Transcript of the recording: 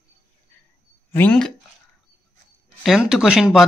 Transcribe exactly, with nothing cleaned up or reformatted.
Wing. Tenth question.